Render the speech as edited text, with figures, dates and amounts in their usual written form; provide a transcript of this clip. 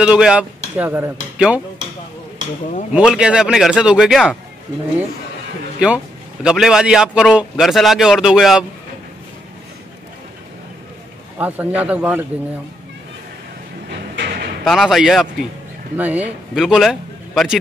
दोगे आप? क्या करें फिर? क्यों? मोल कैसे अपने घर से दोगे क्या? नहीं। क्यों? गपलेबाजी आप करो, घर से लाके और दोगे आप? आज संध्या तक बांट देंगे हम। तानाशाही है आपकी। नहीं। बिल्कुल है। पर्ची।